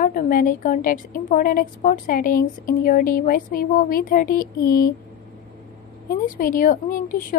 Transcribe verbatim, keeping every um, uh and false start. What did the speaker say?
How to manage contacts, import and export settings in your device Vivo V thirty E. In this video, I'm going to show